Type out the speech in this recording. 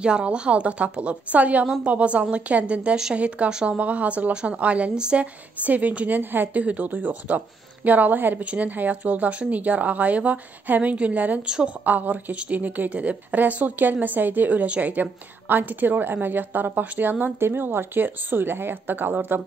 Yaralı halda tapılıb. Salyanın Babazanlı kəndində şəhid qarşılamağa hazırlaşan ailənin isə sevincinin həddi-hüdudu yoxdur. Yaralı hərbiçinin həyat yoldaşı Nigar Ağayeva həmin günlərin çox ağır keçdiyini qeyd edib. Rəsul gəlməsəydi öləcəkdi. Antiterror əməliyyatları başlayandan demək olar ki, su ilə həyatda qalırdım.